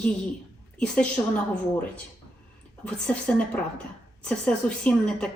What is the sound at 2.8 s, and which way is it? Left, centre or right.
A woman's voice, centre.